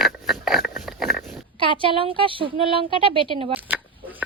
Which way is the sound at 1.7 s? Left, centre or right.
Centre.